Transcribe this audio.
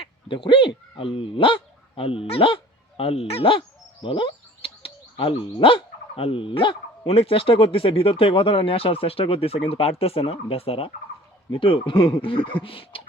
দেখো রে, আল্লাহ আল্লাহ আল্লাহ, বলো আল্লাহ আল্লাহ। অনেক চেষ্টা করতেছে, ভিতর থেকে কথাটা নিয়ে আসার চেষ্টা করতেছে, কিন্তু পারতেছে না বেচারা মিঠু।